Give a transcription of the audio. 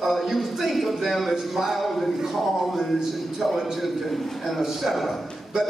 You think of them as mild and calm and as intelligent and et cetera. But